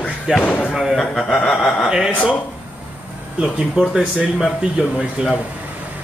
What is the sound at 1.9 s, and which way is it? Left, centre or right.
Speech, centre.